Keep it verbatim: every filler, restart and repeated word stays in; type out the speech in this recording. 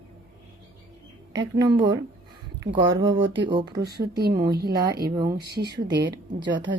এক নম্বর, গর্ভবতী ও প্রসূতি মহিলা এবং শিশুদের যথা।